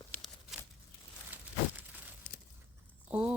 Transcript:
โอ้